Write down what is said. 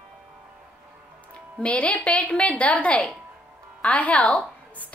मेरे पेट में दर्द है. I have.